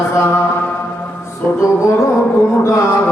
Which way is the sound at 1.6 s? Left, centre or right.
Left.